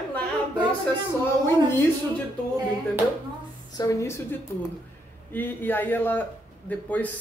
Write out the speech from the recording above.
Nada, isso é só o início de tudo, entendeu? Nossa. Isso é o início de tudo. E aí ela depois.